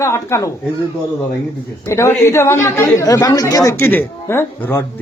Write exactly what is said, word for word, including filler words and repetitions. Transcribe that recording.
আটকানো। এই যে দরজা ভেঙে ঢুকেছে। এটা আবার কিটা ভাঙলে? এ বাংলা কে দে, কি দে? হ্যাঁ। রড।